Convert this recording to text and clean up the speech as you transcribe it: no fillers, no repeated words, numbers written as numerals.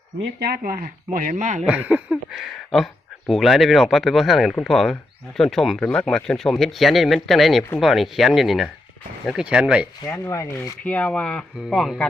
มีจัดว่าบ่เห็นมาเลย เอ้าปลูกหลายได้อพี่น้องไปเบิ่งห้างกันคุณพ่อชวนชมเพิ่นมักชวนชมเห็นเขียนนี่มันจังไดนี่คุณพ่อนี่เขียนอยู่นี่นะนั่นคือเขียนไว้ แขนไว้นี่เพียว่าป้องกัน